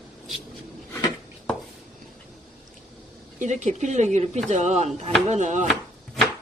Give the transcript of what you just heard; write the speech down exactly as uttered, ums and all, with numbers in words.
이렇게 필러기로 빚은 당근은.